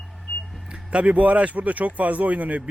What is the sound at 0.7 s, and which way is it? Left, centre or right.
Speech, right.